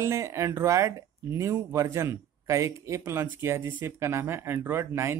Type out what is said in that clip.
ने Android new version का एक ऐप लॉन्च किया है, जिस ऐप का नाम है एंड्रॉयड 9।